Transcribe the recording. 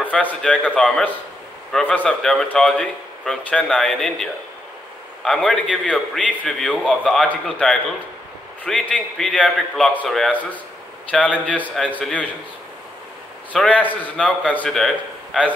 Professor Jayakar Thomas, Professor of Dermatology from Chennai in India. I'm going to give you a brief review of the article titled Treating Pediatric Plaque Psoriasis, Challenges and Solutions. Psoriasis is now considered as